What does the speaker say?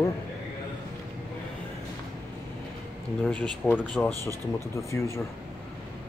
And there's your sport exhaust system with the diffuser.